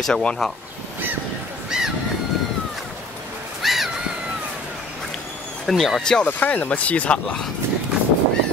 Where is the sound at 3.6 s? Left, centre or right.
Centre.